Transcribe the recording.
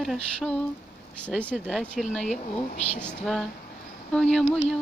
Хорошо, созидательное общество, в нем уютно.